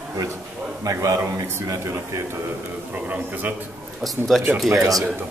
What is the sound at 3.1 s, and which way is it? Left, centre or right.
Speech, right.